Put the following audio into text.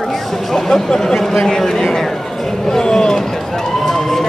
Here. Can't get in there.